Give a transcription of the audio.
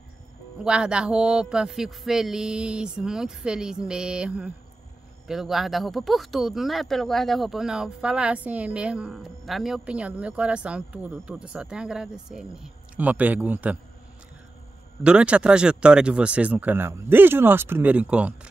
Guarda-roupa, fico feliz, muito feliz mesmo. Pelo guarda-roupa, por tudo, não é pelo guarda-roupa não. Vou falar assim mesmo, a minha opinião, do meu coração, tudo, tudo, só tenho a agradecer mesmo. Uma pergunta. Durante a trajetória de vocês no canal, desde o nosso primeiro encontro,